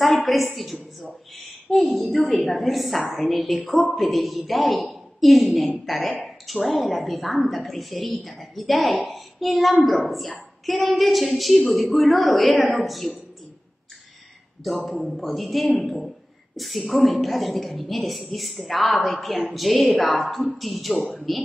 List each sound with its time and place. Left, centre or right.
0.0 s a woman's voice: centre
14.9 s a woman's voice: centre
15.8 s a sound: centre
16.5 s a woman's voice: centre